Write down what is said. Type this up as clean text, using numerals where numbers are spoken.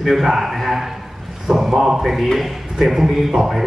มีโอกาสนะฮะส่งมอบเพลงนี้เพลงพวกนี้ต่อไป